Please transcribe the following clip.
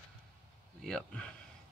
Yep.